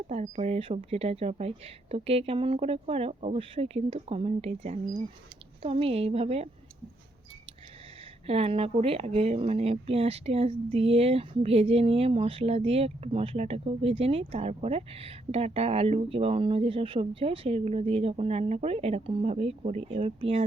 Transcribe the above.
তারপরে সবজিটা চপাই। তো কে কেমন করে করো অবশ্যই কিন্তু কমেন্টে জানিও। তো আমি এইভাবে রান্না করি। আগে মানে পেঁয়াজ টেয়াজ দিয়ে ভেজে নিয়ে মশলা দিয়ে একটু মশলাটাকেও ভেজে নিই, তারপরে ডাঁটা আলু কিংবা অন্য যেসব সবজি হয় সেইগুলো দিয়ে যখন রান্না করি এরকমভাবেই করি। এবার পেঁয়াজ।